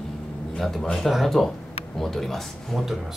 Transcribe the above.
になってもらえたらなと思っております。思っております。